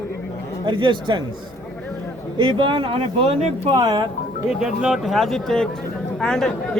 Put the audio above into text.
Resistance. Even on a burning fire, he did not hesitate and he